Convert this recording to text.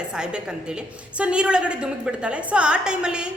ಸಾಯ್ಬೇಕಂತೇಳಿ. So ನೀರೊಳಗಡೆ ಧುಮುಕ್ ಬಿಡ್ತಾಳೆ. So ಆ ಟೈಮಲ್ಲಿ.